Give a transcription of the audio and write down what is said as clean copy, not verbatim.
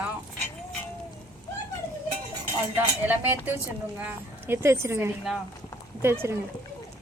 அவ்வளோதான், எல்லாமே எடுத்து வச்சிடணுங்க. எடுத்து வச்சிருங்க. சரிங்களா? எடுத்து வச்சிருங்க.